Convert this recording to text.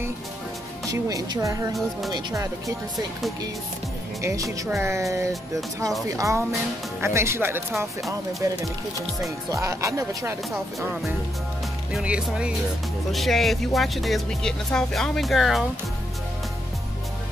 She went and tried, her husband went and tried the kitchen sink cookies, and she tried the toffee almond. I think she liked the toffee almond better than the kitchen sink. So I never tried the toffee almond. You want to get some of these? Yeah. So Shay, if you watching this, we getting the toffee almond, girl.